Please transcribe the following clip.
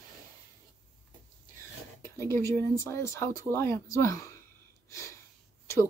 Kind of gives you an insight as to how tall I am as well. Tall.